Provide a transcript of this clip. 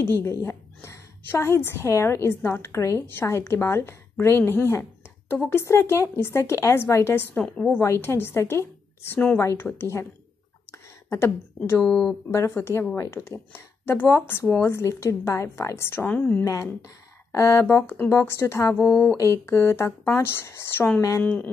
दी गई है। Shahid's hair is not grey, Shahid के बाल ग्रे नहीं हैं। तो वो किस तरह के हैं? जिस तरह के as white as snow, वो वाइट हैं जिस तरह के स्नो वाइट होती है, मतलब जो बर्फ़ होती है वो वाइट होती है। The box was lifted by 5 strong man. Box जो था वो एक तक 5 स्ट्रॉन्ग मैन।